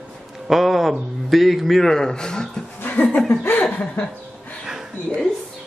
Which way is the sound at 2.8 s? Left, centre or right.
Left.